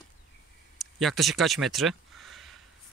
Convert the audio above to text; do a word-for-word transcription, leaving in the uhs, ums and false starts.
Yaklaşık kaç metre?